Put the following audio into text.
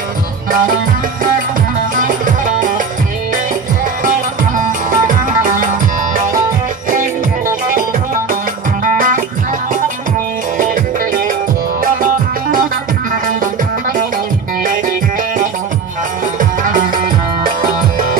(no speech)